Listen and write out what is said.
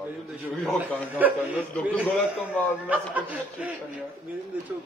Benim de Yok kankam, sen nasıl 9 gol attın be abi, nasıl kötü şut çeksen ya. Benim de çok.